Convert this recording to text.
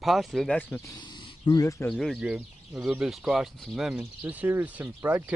Pasta, ooh, that smells really good. A little bit of squash and some lemon. This here is some fried.